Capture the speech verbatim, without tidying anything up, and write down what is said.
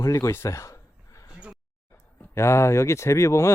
흘리고 있어요. 야, 여기 제비봉은.